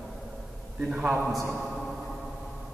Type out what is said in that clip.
Den haben Sie.